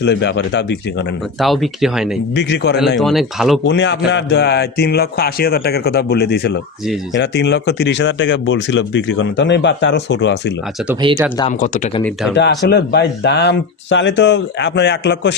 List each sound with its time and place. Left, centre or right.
0.0 s speech: left
1.4 s speech: centre
2.3 s speech: left
3.0 s speech: centre
3.7 s speech: left
11.1 s speech: centre
11.6 s speech: left
12.6 s speech: left